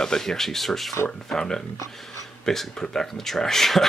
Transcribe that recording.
That he actually searched for it and found it and basically put it back in the trash.